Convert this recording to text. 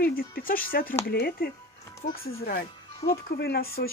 Выглядит 560 рублей. Это Fox Израиль. Хлопковые носочки.